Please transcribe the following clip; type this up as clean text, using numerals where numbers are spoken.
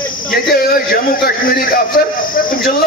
ییٚتہِ ٲسۍ جموں کشمیٖرٕکۍ افسر، تِم چھِ۔